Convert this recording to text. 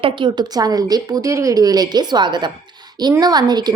Tech YouTube ചാനലിന്റെ പുതിയൊരു വീഡിയോയിലേക്ക് സ്വാഗതം. ഇന്ന് വന്നിരിക്കുന്ന